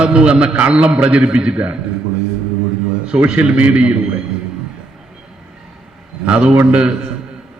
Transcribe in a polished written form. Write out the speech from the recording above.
എന്ന കള്ളം പ്രചരിപ്പിച്ചിട്ടാണ് സോഷ്യൽ മീഡിയയിലൂടെ. അതുകൊണ്ട്.